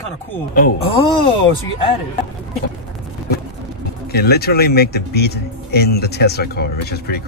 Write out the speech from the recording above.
Kind of cool. Oh. Oh, so you added. Can literally make the beat in the Tesla car, which is pretty cool.